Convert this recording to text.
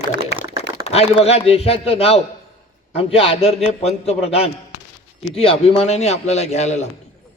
झालेला. आज बघा, देशाचं नाव आमचे आदरणीय पंतप्रधान किती अभिमानाने आपल्याला घ्यायला लागतो.